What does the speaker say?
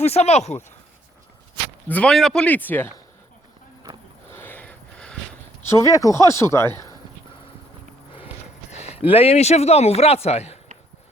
Twój samochód. Dzwonię na policję. Człowieku, chodź tutaj. Leje mi się w domu, wracaj.